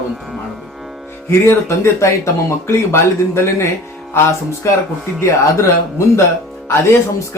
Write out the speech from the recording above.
ಮಾಡಬೇಕು. ಹಿರಿಯರು, ತಂದೆ ತಾಯಿ ತಮ್ಮ ಮಕ್ಕಳಿಗೆ ಬಾಲ್ಯದಿಂದಲೇ ಆ ಸಂಸ್ಕಾರ ಕೊಟ್ಟಿದ್ದೇ ಆದ್ರ ಮುಂದ ಅದೇ ಸಂಸ್ಕಾರ.